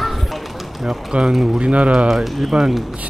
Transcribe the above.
약간 우리나라 일반